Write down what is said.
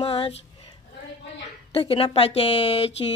Mà tới cái nó ba chê chỉ.